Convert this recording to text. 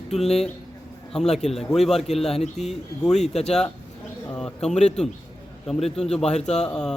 पिस्तूलने हमला केलेला आहे, गोळीबार केलेला आहे आणि ती गोळी त्याच्या कमरेतून जो बाहेरचा.